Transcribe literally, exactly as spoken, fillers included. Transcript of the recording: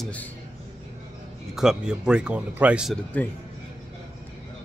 You cut me a break on the price of the thing.